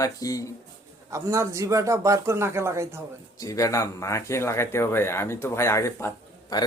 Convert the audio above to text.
কি? আপনার জিবাটা বার করে নাকে লাগাইতে হবে। জিবাটা নাকে লাগাইতে হবে। আমি তো ভাই আগে পারে।